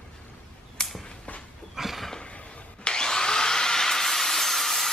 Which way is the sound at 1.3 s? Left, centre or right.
Left.